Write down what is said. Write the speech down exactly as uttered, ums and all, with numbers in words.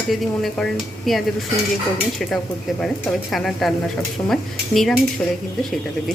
যদি মনে করেন পেঁয়াজ রসুন দিয়ে করবেন সেটাও করতে পারেন, তবে ছানার ডালনা সবসময় নিরামিষ হলে কিন্তু সেটাতে বেশ।